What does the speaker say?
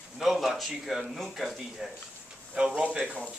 No, la chica nunca dije. Él rompe con.